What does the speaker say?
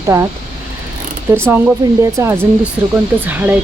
तर song of इंडियाचं अजून दुसरं कोणतं झाड आहे?